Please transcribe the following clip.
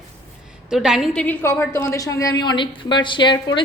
তো dining table cover তোমাদের সঙ্গে আমি অনেকবার শেয়ার করে।